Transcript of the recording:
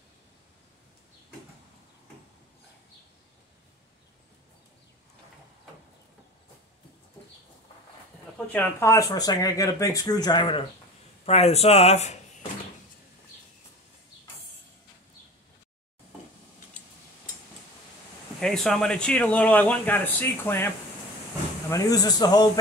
I'll put you on pause for a second. I get a big screwdriver to pry this off. Okay, so I'm going to cheat a little. I went and got a C-clamp. I'm going to use this to hold